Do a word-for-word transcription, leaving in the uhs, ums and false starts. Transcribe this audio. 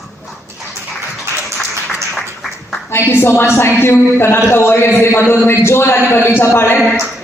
Thank you so much. Thank you, Karnataka Warriors. ಮತ್ತೊಮ್ಮೆ ಜೋರಾಗಿ ಬರಲಿ ಚಪ್ಪಾಳೆ.